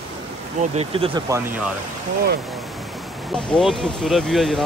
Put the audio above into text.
वो देख किधर से पानी आ रहा है। बहुत खूबसूरत व्यू है जनाब।